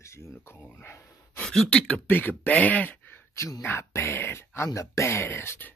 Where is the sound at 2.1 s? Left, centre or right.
Left.